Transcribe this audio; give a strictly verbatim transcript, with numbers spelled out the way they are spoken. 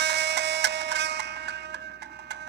(no speech)